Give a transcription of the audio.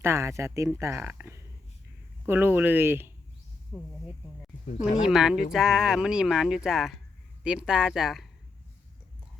ตาจ้ะเต็มตา กูรู้เลย มื้อนี้หมานอยู่จ้ามื้อนี้หมานอยู่จ้าเต็มตาจ้า